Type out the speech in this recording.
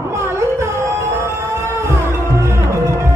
มาแล้วจ้า